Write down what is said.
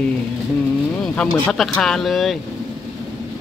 ทำเหมือนภัตตาคารเลย